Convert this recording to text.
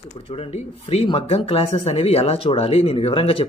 ఇప్పుడు చూడండి, ఫ్రీ మగ్గం క్లాసెస్ అనేవి ఎలా చూడాలి నేను వివరంగా చెప్తాను.